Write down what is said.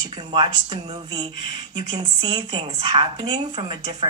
You can watch the movie, you can see things happening from a different